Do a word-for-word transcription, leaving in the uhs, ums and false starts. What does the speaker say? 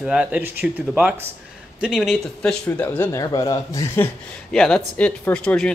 That they just chewed through the box. Didn't even eat the fish food that was in there, but uh, yeah, that's it for storage unit.